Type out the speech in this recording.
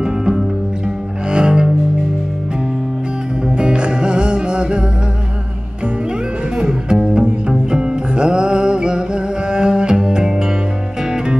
Холода, холода.